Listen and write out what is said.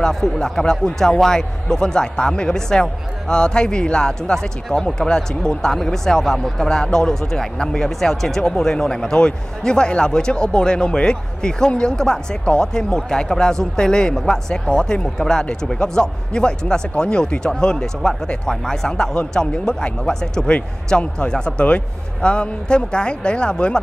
Phụ là camera ultra wide độ phân giải 8 megapixel. Thay vì là chúng ta sẽ chỉ có một camera chính 48 megapixel và một camera đo độ sâu trường ảnh 5 megapixel trên chiếc Oppo Reno này mà thôi. Như vậy là với chiếc Oppo Reno 10X thì không những các bạn sẽ có thêm một cái camera zoom tele mà các bạn sẽ có thêm một camera để chụp hình góc rộng. Như vậy chúng ta sẽ có nhiều tùy chọn hơn để cho các bạn có thể thoải mái sáng tạo hơn trong những bức ảnh mà các bạn sẽ chụp hình trong thời gian sắp tới. Thêm một cái đấy là với mặt